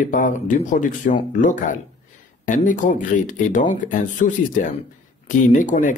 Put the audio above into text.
Départ d'une production locale. Un microgrid est donc un sous-système qui n'est connecté.